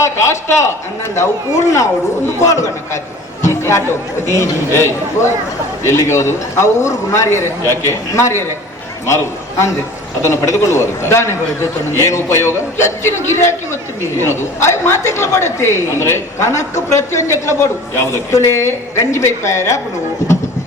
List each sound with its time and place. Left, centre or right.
0.0 s a woman's voice: left
3.4 s chatter: left
4.3 s a woman's voice: left